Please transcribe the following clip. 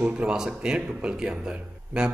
Store करवा सकते हैं टुपल के अंदर। मैं।